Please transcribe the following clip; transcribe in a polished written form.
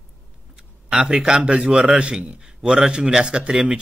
አፍሪካን በዚህ ወረርሽኙ ሊያስከትል የሚችል